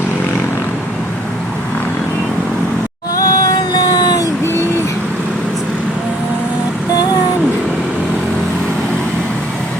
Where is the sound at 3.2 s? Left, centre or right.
Left.